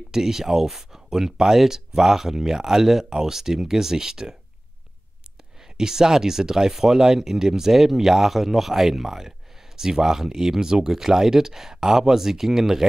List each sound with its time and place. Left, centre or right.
0.1 s speech: centre
5.6 s speech: centre